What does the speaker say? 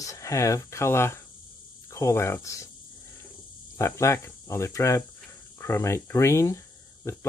Have color callouts: black, black, olive drab, chromate green with